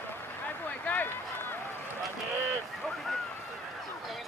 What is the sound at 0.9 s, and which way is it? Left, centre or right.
Run, left.